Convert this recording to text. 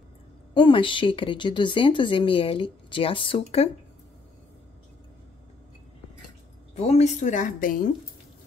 Uma xícara de 200 ml de açúcar. Vou misturar bem.